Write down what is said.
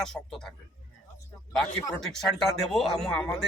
শক্ত থাকবে, বাকি প্রোটেকশনটা দেবো এবং আমাদের।